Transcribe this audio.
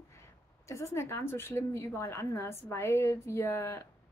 Es ist nicht ganz so schlimm wie überall anders, weil wir